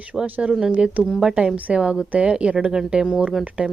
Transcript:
Dish washer ನನಗೆ ತುಂಬ time save ಆಗುತ್ತೆ. 2 ಗಂಟೆ 3 ಗಂಟೆ ಟೈಮ್.